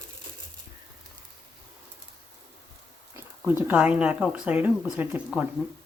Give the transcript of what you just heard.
కొంచెం కాగినాక ఒక సైడు ఇంకో సైడ్ తిప్పుకోవటమే.